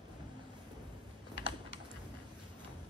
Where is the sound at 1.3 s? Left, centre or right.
Right.